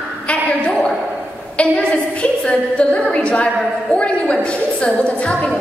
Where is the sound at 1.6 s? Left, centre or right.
Left.